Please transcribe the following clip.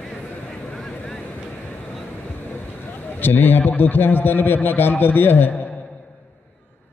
चलिए यहाँ पर दुखिया हंसदा ने भी अपना काम कर दिया है।